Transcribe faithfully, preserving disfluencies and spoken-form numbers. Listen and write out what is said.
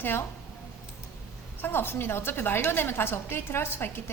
돼요. 상관없습니다. 어차피 만료되면 다시 업데이트를 할 수가 있기 때문에.